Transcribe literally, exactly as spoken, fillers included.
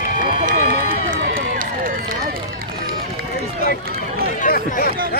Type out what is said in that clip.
Oh, come on, man. We can't let them.